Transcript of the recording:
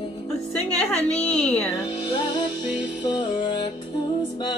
Sing it, honey. Right before I close my